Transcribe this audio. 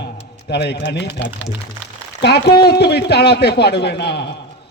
তারা এখানেই থাকবে, কাকেও তুমি তাড়াতে পারবে না।